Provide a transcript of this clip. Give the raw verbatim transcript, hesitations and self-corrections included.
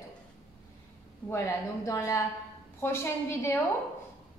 Voilà, donc dans la prochaine vidéo,